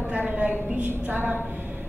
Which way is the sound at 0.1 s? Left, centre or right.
Right.